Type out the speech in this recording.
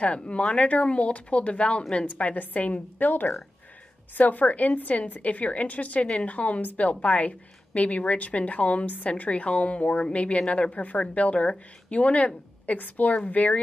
To monitor multiple developments by the same builder. So for instance, if you're interested in homes built by maybe Richmond Homes, Century Home, or maybe another preferred builder, you want to explore